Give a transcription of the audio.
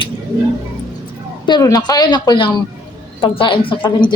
Pero nakain ako ng pagkain sa karinderya.